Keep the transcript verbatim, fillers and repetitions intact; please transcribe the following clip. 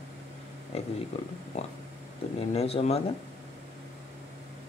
X is equal to one. তো নির্ণয় সমাধান।